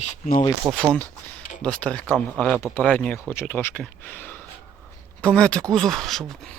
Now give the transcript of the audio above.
Новий плафон до старих камер, але попередньо я хочу трошки помити кузов, щоб